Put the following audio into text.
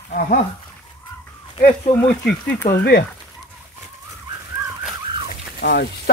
Ajá. Estos son muy chiquititos, vea. Ahí está.